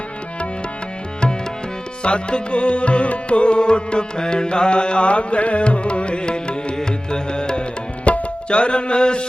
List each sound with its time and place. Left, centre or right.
2.0 s music: left
8.1 s tabla: left
8.4 s music: left